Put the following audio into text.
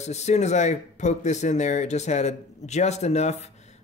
As soon as I poked this in there, it just had just enough.